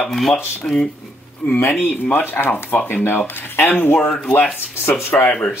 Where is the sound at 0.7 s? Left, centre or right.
Centre.